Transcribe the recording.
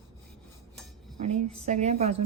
आणि सगळ्या बाजूने.